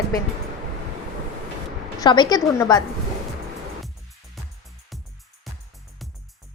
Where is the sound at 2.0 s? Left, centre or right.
Centre.